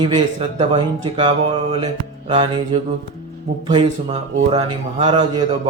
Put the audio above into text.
నీవే శ్రద్ధ వహించి కావలే రాణి జగు 30 సుమ. ఓ రాణి, మహారాజు ఏదో.